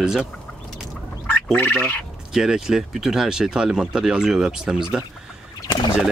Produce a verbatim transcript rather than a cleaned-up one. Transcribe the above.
Vereceğim. Orada gerekli bütün her şey, talimatlar yazıyor web sitemizde. İncele.